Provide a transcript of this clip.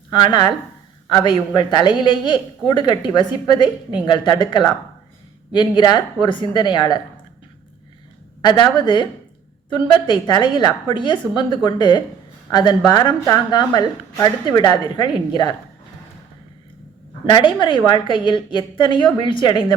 ஆனால் அவை உங்கள் தலையிலேயே கூடு கட்டி வசிப்பதை நீங்கள் தடுக்கலாம் என்கிறார் ஒரு சிந்தனையாளர். அதாவது துன்பத்தை தலையில் அப்படியே சுமந்து கொண்டு அதன் பாரம் தாங்காமல் படுத்து விடாதீர்கள் என்கிறார். நடைமுறை வாழ்க்கையில் எத்தனையோ வீழ்ச்சி அடைந்த